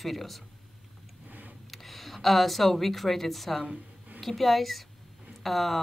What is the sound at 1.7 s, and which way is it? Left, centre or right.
A woman's voice, centre.